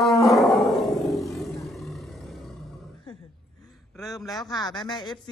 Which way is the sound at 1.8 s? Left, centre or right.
Centre.